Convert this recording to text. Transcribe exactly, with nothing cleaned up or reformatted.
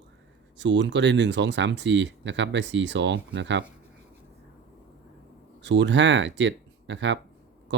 ศูนย์ก็ได้ หนึ่ง สอง สาม สี่นะครับได้ สี่ สองนะครับ ศูนย์ ห้า เจ็ดนะครับ